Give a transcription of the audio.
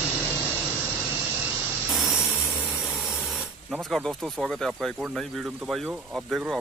नमस्कार दोस्तों, स्वागत है आपका एक और नई वीडियो में। तो भाइयों आप देख रहे हो।